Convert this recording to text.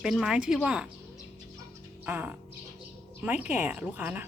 เป็นไม้ที่ว่า ไม้แก่ลูกค้านะ